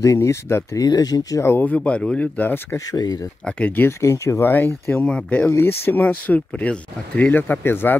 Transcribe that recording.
Do início da trilha a gente já ouve o barulho das cachoeiras. Acredito que a gente vai ter uma belíssima surpresa. A trilha tá pesada.